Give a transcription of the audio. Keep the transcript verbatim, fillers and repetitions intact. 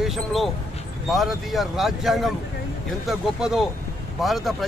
దేశంలో భారతీయ రాజ్యాంగం ఎంత గొప్పదో, భారత.